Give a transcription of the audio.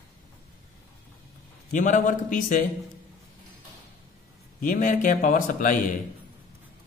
ये हमारा work piece है, ये मेरा क्या पावर सप्लाई है।